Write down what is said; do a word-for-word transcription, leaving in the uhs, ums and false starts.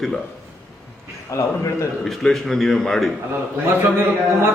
ಇಲ್ಲ. ಅಲ್ಲ, ಅವ್ರು ಹೇಳ್ತಾ ಇದ್ರು. ವಿಶ್ಲೇಷಣೆ ನೀವೇ ಮಾಡಿ. ಅಲ್ಲ, ಕುಮಾರಸ್ವಾಮಿ ಕುಮಾರ್.